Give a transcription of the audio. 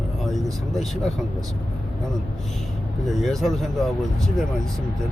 이게 상당히 심각한 것 같습니다. 나는 그냥 예사로 생각하고 집에만 있으면 될.